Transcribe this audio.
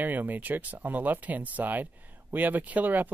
Matrix, on the left-hand side, we have a killer